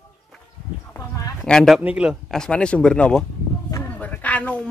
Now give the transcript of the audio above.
Apa, Mas? Ngandhap niki lho, asmane sumber napa? Sumber Kanoman.